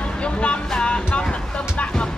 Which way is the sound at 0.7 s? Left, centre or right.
Left.